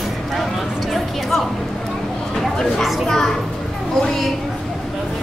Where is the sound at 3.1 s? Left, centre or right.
Centre.